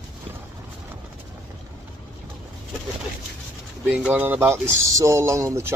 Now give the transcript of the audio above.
Been going on about this so long on the channel.